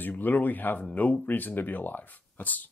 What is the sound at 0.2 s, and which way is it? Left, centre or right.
Speech, left.